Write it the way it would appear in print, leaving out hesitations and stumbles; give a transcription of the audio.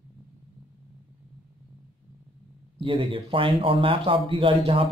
ये देखिए find on maps, आपकी गाड़ी जहां।